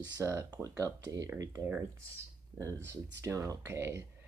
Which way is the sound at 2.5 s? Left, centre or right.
Right.